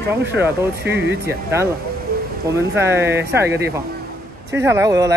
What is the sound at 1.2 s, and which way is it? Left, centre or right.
Speech, centre.